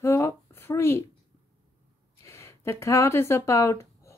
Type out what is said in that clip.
her free. The card is about